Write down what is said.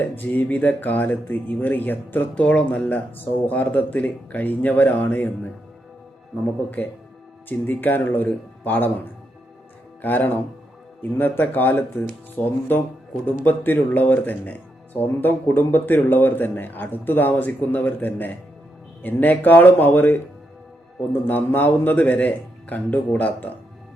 ജീവിതകാലത്ത് ഇവർ എത്രത്തോളം നല്ല സൗഹാർദ്ദത്തിൽ കഴിഞ്ഞവരാണ് എന്ന് നമുക്കൊക്കെ ചിന്തിക്കാനുള്ളൊരു പാഠമാണ്. കാരണം ഇന്നത്തെ കാലത്ത് സ്വന്തം കുടുംബത്തിലുള്ളവർ തന്നെ, അടുത്ത് താമസിക്കുന്നവർ തന്നെ എന്നെക്കാളും അവർ ഒന്ന് നന്നാവുന്നത് വരെ കണ്ടുകൂടാത്ത.